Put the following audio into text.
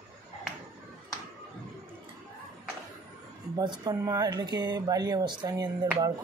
બચપનમાં એટલે કે બાલ્યાવસ્થાની અંદર બાળકો.